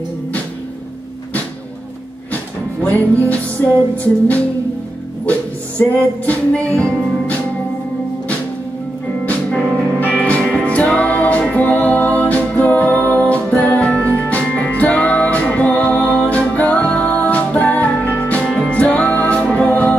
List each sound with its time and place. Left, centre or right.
3.2 s music: left
5.8 s music: left
9.5 s music: centre; by 13.7 s left
13.7 s music: left
18.5 s music: centre
18.8 s music: left